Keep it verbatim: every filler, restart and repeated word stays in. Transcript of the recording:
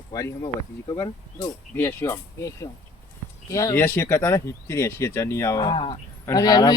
વારી હમણાં વધી ગઈ ખબર? જો. ભેંસો આમ. ભેંસો. ભેંસ એક હતા ને સિત્તેર એંસી હજારની આવે. હા. અને અને હારા.